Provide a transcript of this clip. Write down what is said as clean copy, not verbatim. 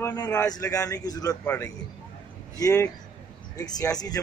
Governor राज लगाने की ज़रूरत पड़ रही है। ये एक सियासी।